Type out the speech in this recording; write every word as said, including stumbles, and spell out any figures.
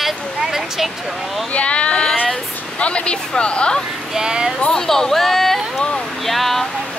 Bánh tráng trộn. Yeah. Yes. Or maybe phở. Yes. Bún bò Huế. Yeah.